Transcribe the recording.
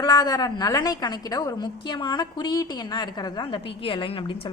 பொருளாதார நலனை கணக்கிட ஒரு முக்கியமான குறியீட்டு எண்ணா இருக்கிறது தான் அந்த PQLI அப்படின்னு.